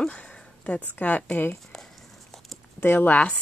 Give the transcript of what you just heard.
That's got the elastic.